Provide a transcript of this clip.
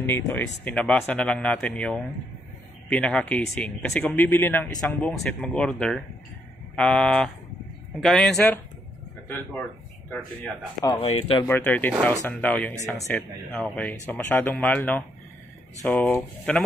Dito is tinabasa na lang natin yung pinaka-casing. Kasi kung bibili ng isang buong set, mag-order, magkano yun, sir? 12 or 13 yata. Okay, 12 or 13,000 daw yung isang set. Okay, so masyadong mahal, no? So, ito na.